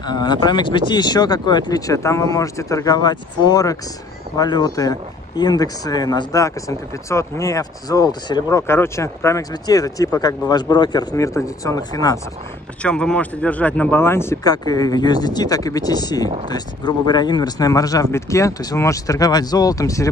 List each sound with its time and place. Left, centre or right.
0.0 s speech: centre
12.8 s speech: centre